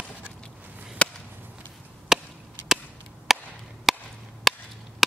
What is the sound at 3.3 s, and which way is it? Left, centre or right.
Chop, centre.